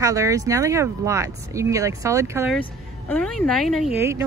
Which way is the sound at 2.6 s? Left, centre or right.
Centre.